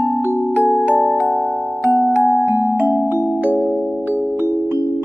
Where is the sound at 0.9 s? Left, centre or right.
Centre.